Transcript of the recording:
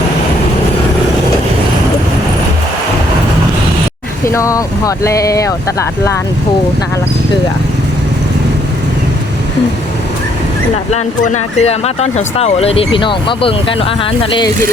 ພີ່ນ້ອງ ຮອดແລ້ວ ตลาดลานโพนาเกลือ ตลาดลานโพนาเกลือ มาตอนเช้าๆ เลยเด้พี่น้อง มาเบิ่งกันว่าอาหารทะเลสิ